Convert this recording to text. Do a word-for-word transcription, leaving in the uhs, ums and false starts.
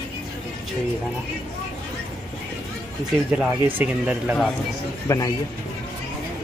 अच्छा ये है ना, इसे जला के इसी के अंदर लगा दो, बनाइए।